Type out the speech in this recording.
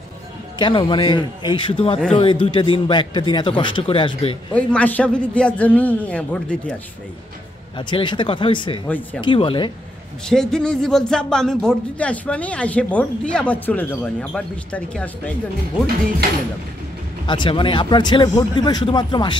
কেন মানে এই শুধুমাত্র এই দুইটা দিন বা একটা দিন এত কষ্ট করে আসবে? ওই মাশরাফির দেওয়ার জন্যই ভোট দিতে আসবে। আর ছেলের সাথে কথা হয়েছে? হয়েছে। কি বলে? সেই দিনই যে বলছে আব্বা আমি ভোট দিতে আসবানি, এসে ভোট দিয়ে আবার চলে যাবানি, আবার 20 তারিখে আসবে, এই জন্য ভোট দিয়ে চলে যাবে। আচ্ছা, মানে আপনার ছেলে ভোট দিবে শুধুমাত্র।